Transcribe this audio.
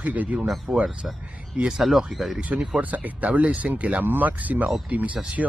Y tiene una fuerza. Y esa lógica, dirección y fuerza establecen que la máxima optimización